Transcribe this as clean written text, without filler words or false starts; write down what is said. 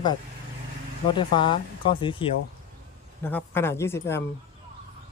แบต รถไฟฟ้าก้อนสีเขียว นะครับ ขนาด 20 แอมป์